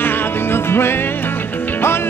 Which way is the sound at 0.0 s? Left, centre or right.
Left.